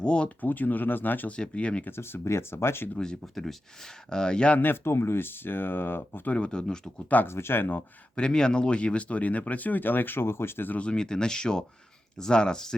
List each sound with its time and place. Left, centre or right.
0.0 s speech: centre
0.4 s speech: left
1.4 s speech: centre
1.9 s speech: left
3.0 s speech: centre
4.5 s speech: left
6.3 s speech: centre
7.3 s speech: left
8.1 s speech: centre; by 10.8 s left
10.8 s speech: centre